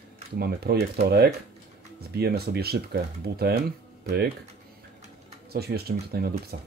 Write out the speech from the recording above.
Tu mamy projektorek. Zbijemy sobie szybkę butem. Pyk. Coś jeszcze mi tutaj nadupca.